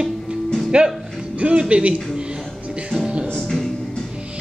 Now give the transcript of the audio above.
Go. Good, baby.